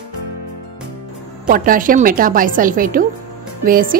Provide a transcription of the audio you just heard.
potassium మెటాబైసల్ఫేటు వేసి